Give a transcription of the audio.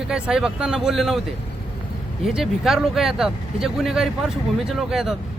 काही साई भक्तांना बोलले नव्हते. हे जे भिकार लोक येतात, हे जे गुन्हेगारी पार्श्वभूमीचे लोक येतात.